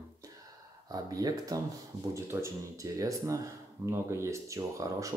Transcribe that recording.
объектам. Будет очень интересно. Много есть чего хорошего.